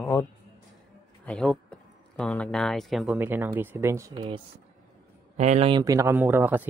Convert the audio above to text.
I hope kung nagnais kayong bumili ng DC bench is ayan lang yung pinakamura kasi.